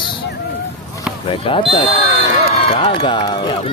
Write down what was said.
Mereka atas gagal.